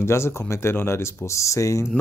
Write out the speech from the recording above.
Jazzy commented under this post saying,